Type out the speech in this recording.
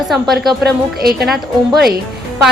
संपर्क प्रमुख एकनाथ ओंबळे.